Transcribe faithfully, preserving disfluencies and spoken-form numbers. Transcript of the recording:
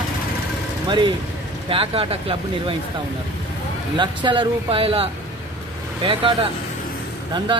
మరి పేకాట క్లబ్ నిర్వహిస్తూ ఉన్నారు. లక్షల రూపాయల పేకాట దందా.